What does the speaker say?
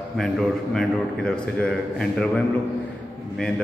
Main road की तरफ से जो है एंटर हुए हम लोग। मेन।